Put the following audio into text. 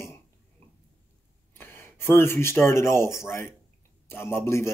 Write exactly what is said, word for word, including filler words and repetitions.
First, we started off, right? Um, I believe.